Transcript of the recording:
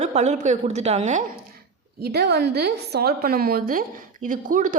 பல்லுறுப்புக்கோவை கொடுத்துட்டாங்க. இதை வந்து சால்வ் பண்ணும்போது இது கூடுதல்.